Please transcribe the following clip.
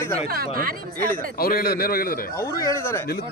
ಅವ್ರು ಹೇಳಿದ್ರೆ, ನೇರವಾಗಿ ಹೇಳಿದ್ರೆ. ಅವರು ಹೇಳಿದ್ದಾರೆ.